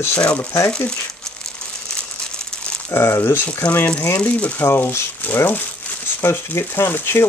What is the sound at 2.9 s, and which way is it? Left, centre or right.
Speech, left.